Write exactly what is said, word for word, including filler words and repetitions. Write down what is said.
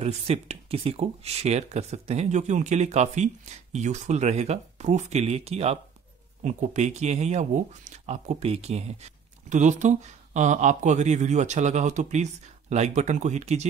Receipt किसी को share कर सकते हैं, जो कि उनके लिए काफ़ी यूजफुल रहेगा प्रूफ के लिए कि आप उनको पे किए हैं या वो आपको पे किए हैं। तो दोस्तों, आपको अगर ये वीडियो अच्छा लगा हो तो please like button को हिट कीजिए।